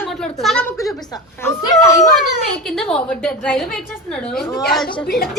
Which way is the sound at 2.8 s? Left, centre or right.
Centre.